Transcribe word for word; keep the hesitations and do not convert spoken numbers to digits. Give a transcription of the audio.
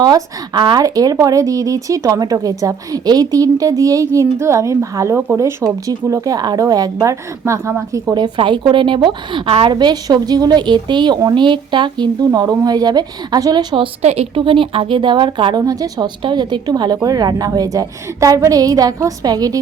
Sauce, আর এরপরে দিয়ে দিচ্ছি টমেটো কেচাপ। এই তিনটে দিয়েই কিন্তু আমি ভালো করে সবজিগুলোকে আরও একবার মাখামাখি করে ফ্রাই করে নেব। আর বেশ সবজিগুলো এতেই অনেকটা কিন্তু নরম হয়ে যাবে। আসলে সসটা একটুখানি আগে দেওয়ার কারণ হচ্ছে সসটাও যাতে একটু ভালো করে রান্না হয়ে যায়। তারপরে এই দেখো স্প্যাগেটি।